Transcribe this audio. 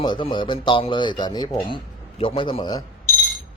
มอเสมอเป็นตองเลย แต่นี้ผมยกไม่เสมอ